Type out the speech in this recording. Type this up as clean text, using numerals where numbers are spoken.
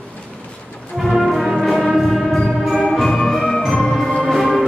(no speech)